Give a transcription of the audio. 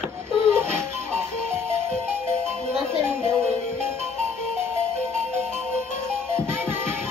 Nothing going.